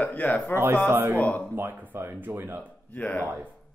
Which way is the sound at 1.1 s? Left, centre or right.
Left.